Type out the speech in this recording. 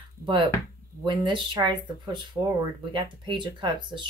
But when this tries to push forward, we got the Page of Cups. It's